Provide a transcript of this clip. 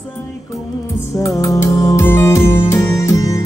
Cũng sầu.